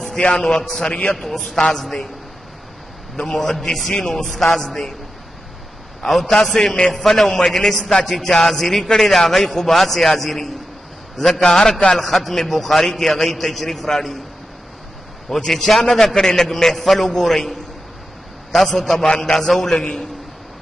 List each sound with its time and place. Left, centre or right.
0.4 s a man's voice: centre
3.2 s a man's voice: centre
6.0 s a man's voice: centre
11.4 s a man's voice: centre
11.9 s a man's voice: centre
15.2 s a man's voice: centre
19.0 s a man's voice: centre